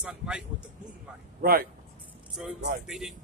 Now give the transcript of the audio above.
Sunlight or the moonlight. Right. So it was, they didn't.